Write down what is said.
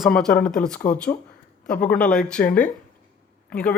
సమాచారాన్ని తెలుసుకోవచ్చు. తప్పకుండా లైక్ చేయండి. ఇక.